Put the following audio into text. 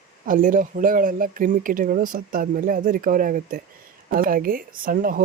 ಅಲ್ಲಿರೋ ಹುಳಗಳೆಲ್ಲ, ಕ್ರಿಮಿಕೀಟಗಳು ಸತ್ತಾದ್ಮೇಲೆ ಅದು ರಿಕವರಿ ಆಗುತ್ತೆ. ಹಾಗಾಗಿ ಸಣ್ಣ.